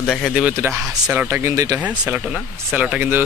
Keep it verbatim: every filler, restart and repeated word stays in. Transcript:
দেখাই দেবো। তো এটা স্যালোটা কিন্তু এটা, হ্যাঁ স্যালোটা না, স্যালোটা কিন্তু।